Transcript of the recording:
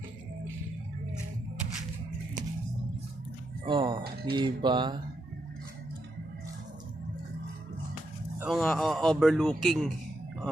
Oh, di ba? Mga overlooking.